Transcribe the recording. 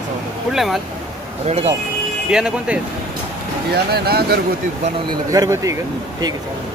कुठला आहे माल? रेडगाव. बियाणं कोणतं आहे? बियाणं आहे ना, घरगुती बनवलेलं बियाणं. घरगुती आहे का? ठीक आहे, चालेल.